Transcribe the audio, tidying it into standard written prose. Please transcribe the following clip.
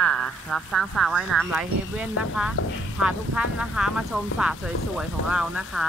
รับสร้างสระว่ายน้ำไลท์เฮเว่นนะคะ พาทุกท่านนะคะมาชมสระสวยๆของเรานะคะ